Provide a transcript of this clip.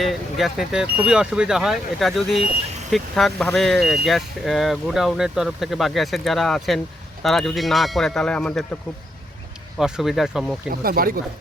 Gas নিতে খুবই অসুবিধা হয়। এটা যদি ঠিকঠাকভাবে গ্যাস গোডাউনের তরফ থেকে বা গ্যাসের যারা আছেন তারা যদি না করে, তাহলে আমাদের তো খুব অসুবিধার সম্মুখীন হচ্ছে। আপনার বাড়ি কোথায়?